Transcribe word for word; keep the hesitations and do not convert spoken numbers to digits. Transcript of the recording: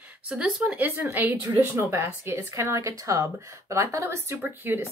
So this one isn't a traditional basket. It's kind of like a tub, but I thought it was super cute. It